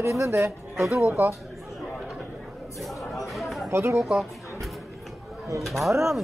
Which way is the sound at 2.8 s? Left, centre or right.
Centre.